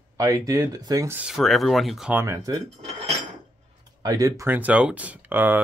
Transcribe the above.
I did, thanks for everyone who commented. I did print out